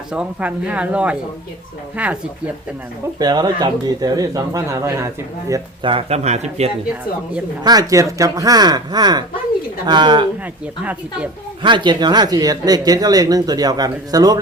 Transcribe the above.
2557 อันนั้น แปลว่าเราจำดีแต่นี่2551จากกับ57นี่ 51 57 กับ 55 57 51 57 กับ 51 เลข 7 กับเลข 1 ตัวเดียวกัน สรุป